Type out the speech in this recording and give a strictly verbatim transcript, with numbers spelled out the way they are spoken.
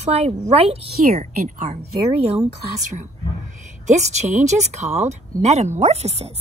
Right here in our very own classroom. This change is called metamorphosis.